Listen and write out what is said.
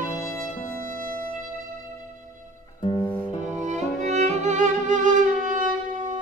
(no speech)